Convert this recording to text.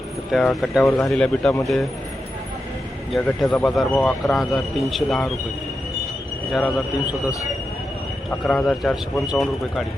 तर त्या कट्ट्यावर झालेल्या बिटामध्ये या गठ्ठ्याचा बाजारभाव 11,310 रुपये, 4310, 11,455 रुपये काडी.